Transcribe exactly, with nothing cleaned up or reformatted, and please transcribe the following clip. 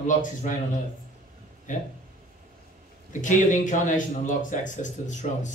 Unlocks his reign on earth. Yeah? The key of the incarnation unlocks access to the throne.